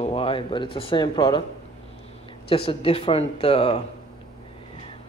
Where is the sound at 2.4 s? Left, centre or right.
Centre.